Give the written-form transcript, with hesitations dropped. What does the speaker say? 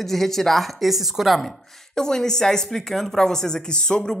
De retirar esse escoramento. Eu vou iniciar explicando para vocês aqui sobre o